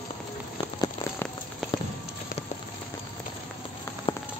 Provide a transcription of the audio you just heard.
(no speech)